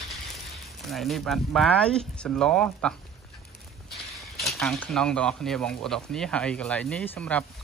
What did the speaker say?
ថ្ងៃនេះបានបាយសន្លតោះទៅខាងក្នុងទាំងអស់គ្នាបងប្អូនទាំងគ្នាហើយកន្លែងនេះសម្រាប់។